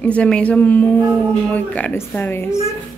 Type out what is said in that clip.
Y se me hizo muy, muy caro esta vez.